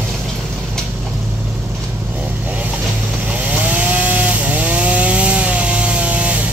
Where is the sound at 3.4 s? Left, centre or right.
Centre.